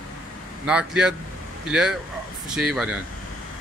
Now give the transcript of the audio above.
Nakliyat bile şeyi var yani.